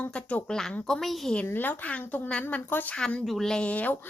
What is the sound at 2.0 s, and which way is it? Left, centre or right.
Speech, left.